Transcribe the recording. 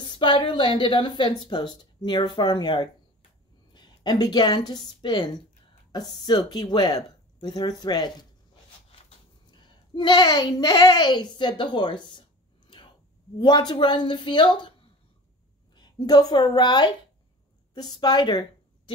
Spider landed on a fencepost near a farmyard and began to spin a silky web with her thread. "Neigh, neigh," said the horse. "Want to run in the field? Go for a ride?" The spider